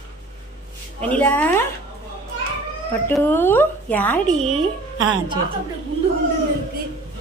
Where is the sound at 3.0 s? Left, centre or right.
Centre.